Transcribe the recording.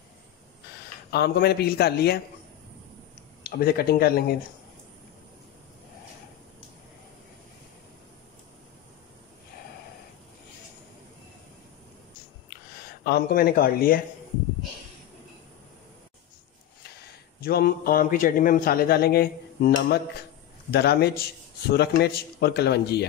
आम को मैंने पील कर लिया है, अब इसे कटिंग कर लेंगे। आम को मैंने काट लिया है। जो हम आम की चटनी में मसाले डालेंगे, नमक, दरा मिर्च, सुरख मिर्च और कलौंजी है।